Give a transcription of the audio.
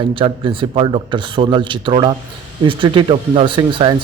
In charge principal doctor Sonal Chitroda, institute of nursing science.